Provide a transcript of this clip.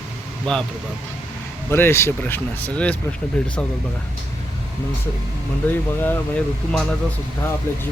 बाप रे बाप, बरेचसे प्रश्न, सगळेच प्रश्न भेडसावतात बघा. मंडळी बघा, म्हणजे ऋतुमानाचा सुद्धा आपल्या जीवन.